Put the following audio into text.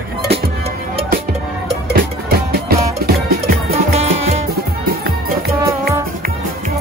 (no speech)